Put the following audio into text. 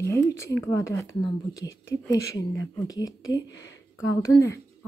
3n kvadratından bu getdi, 5n ilə bu getdi. Qaldı nə?